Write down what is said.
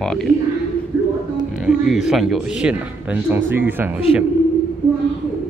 花莲，预算有限啊，人总是预算有限。